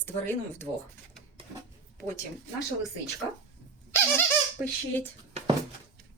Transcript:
З твариною вдвох. Потім наша лисичка пищить.